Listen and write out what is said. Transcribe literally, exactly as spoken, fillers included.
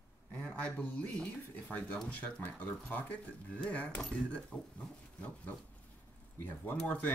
And I believe, if I double check my other pocket, that is... Oh, no, no, no. We have one more thing.